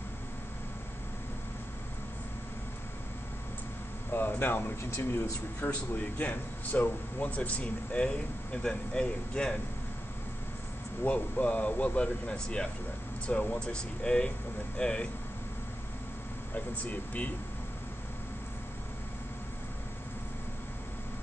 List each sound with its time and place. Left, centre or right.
4.1 s speech: left; by 9.6 s centre
11.1 s speech: left
16.5 s speech: left